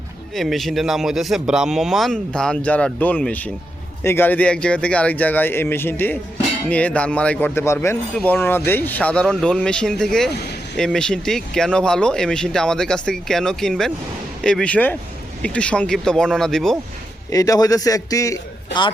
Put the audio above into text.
এই মেশিনটার নাম হইতেছে ভ্রাম্যমান ধান জারা ডোল মেশিন। এই গাড়ি দিয়ে এক জায়গা থেকে আরেক জায়গায় এই মেশিনটি নিয়ে ধান মাড়াই করতে পারবেন। একটু বর্ণনা দেই, সাধারণ ডোল মেশিন থেকে এই মেশিনটি কেন ভালো, এই মেশিনটি আমাদের কাছ থেকে কেন কিনবেন, এই বিষয়ে একটু সংক্ষিপ্ত বর্ণনা দিব। এটা হইতেছে একটি 8